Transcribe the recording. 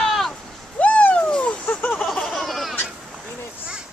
Woo!